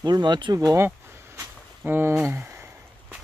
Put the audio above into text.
물 맞추고.